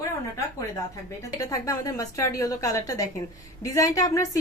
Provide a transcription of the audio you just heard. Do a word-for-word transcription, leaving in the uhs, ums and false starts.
করে ওড়নাটা করে দেওয়া থাকবে। এটা এটা থাকবে আমাদের মাস্টার্ড ইয়েলো কালারটা। দেখেন ডিজাইনটা আপনার।